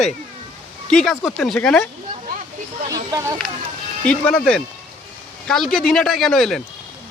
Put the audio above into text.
কি কাজ করতেন সেখানে? ইট বানাতেন। কালকে দিনাটায় কেন এলেন?